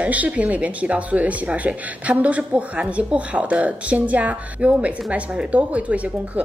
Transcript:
视频里边提到所有的洗发水，它们都是不含那些不好的添加。因为我每次买洗发水都会做一些功课。